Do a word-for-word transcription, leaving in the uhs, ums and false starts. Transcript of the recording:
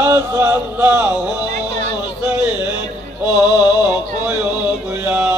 Hasan'la Hüseyin okuyup.